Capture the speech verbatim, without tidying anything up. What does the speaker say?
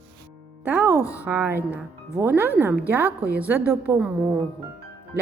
Та охайна. Вона нам дякує за допомогу.